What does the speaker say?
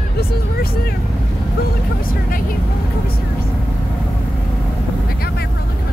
This is worse than a roller coaster, and I hate roller coasters. I got my roller coaster.